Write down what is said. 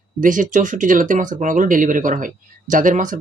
দেশের 64 জেলাতে মাছের পোনাগুলো ডেলিভারি করা হয়। যাদের মাছের